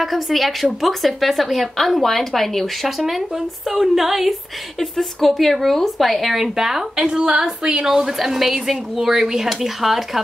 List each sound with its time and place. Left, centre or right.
0.0 s a woman's voice: centre
3.0 s a woman's voice: centre
7.1 s a woman's voice: right; by 8.7 s centre
8.9 s speech: centre